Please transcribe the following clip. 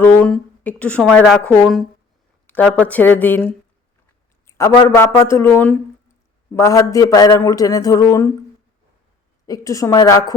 একটু সময় রাখুন, তারপর ছেড়ে দিন। আবার বাঁ পা তুলুন, বাঁ হাত দিয়ে পায়ের আঙুল টেনে ধরুন, একটু সময় রাখুন।